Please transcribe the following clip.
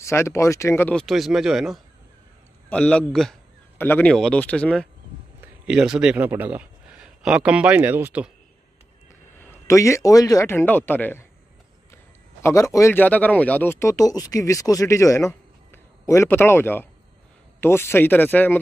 शायद power steering का दोस्तों इसमें जो है ना अलग अलग नहीं होगा दोस्तों, इसमें इधर से देखना पड़ेगा। हाँ कंबाइन है दोस्तों। तो ये ऑयल जो है ठंडा होता रहे। अगर ऑयल ज़्यादा गर्म हो जाए दोस्तों तो उसकी विस्कोसिटी जो है ना, ऑयल पतला हो जाए तो सही तरह से।